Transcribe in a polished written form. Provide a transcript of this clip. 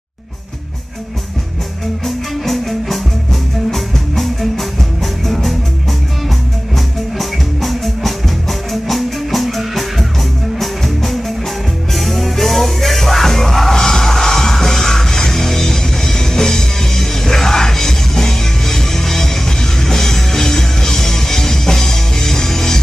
(no speech)